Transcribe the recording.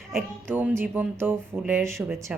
একদম জীবন্ত ফুলের শুভেচ্ছা।